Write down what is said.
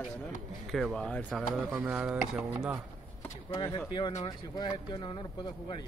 ¿Qué va? El zaguero de Colmenar de segunda. Si juegas el tío no, puedo jugar yo.